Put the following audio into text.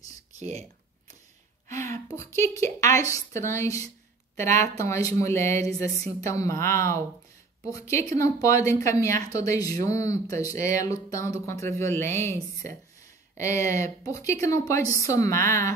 Que é, por que que as trans tratam as mulheres assim tão mal? Por que que não podem caminhar todas juntas, lutando contra a violência? Por que que não pode somar?